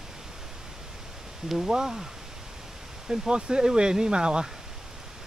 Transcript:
หรือว่า เป็นเพราะซื้อไอเวนี่มาวะ